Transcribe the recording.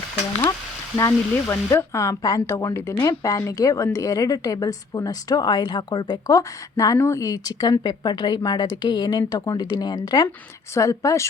ಮಾಡ್ಕೊಳ್ಳೋಣ. ನಾನಿಲ್ಲಿ ಒಂದು ಪ್ಯಾನ್ ತೊಗೊಂಡಿದ್ದೀನಿ. ಪ್ಯಾನಿಗೆ ಒಂದು 2 ಟೇಬಲ್ ಸ್ಪೂನಷ್ಟು ಆಯಿಲ್ ಹಾಕ್ಕೊಳ್ಬೇಕು. ನಾನು ಈ chicken pepper dry ಮಾಡೋದಕ್ಕೆ ಏನೇನು ತೊಗೊಂಡಿದ್ದೀನಿ ಅಂದರೆ, ಸ್ವಲ್ಪ.